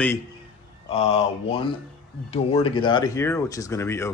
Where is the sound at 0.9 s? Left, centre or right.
Centre.